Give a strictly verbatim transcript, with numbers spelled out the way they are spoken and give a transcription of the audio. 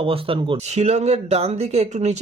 অবস্থান করছে। শিলংয়ের ডান দিকে একটু নিচে।